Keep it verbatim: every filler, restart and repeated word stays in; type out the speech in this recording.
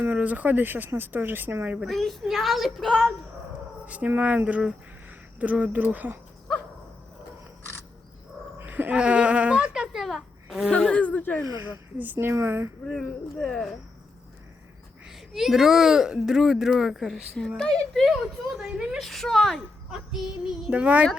Камеру заходит, сейчас нас тоже снимать будет. Вони сняли, правда? Снимаем друг, друг друга. А, Фотка тебе. Це не звичайно же. Снимаю. Блін, де? Друг, друг друга, короче, снимаем. Та йди отсюда і не мішай. А ти мені. Давай.